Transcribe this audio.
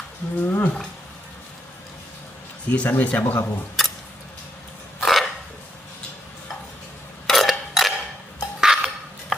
สีสันไม่แซ่บบ่ครับผม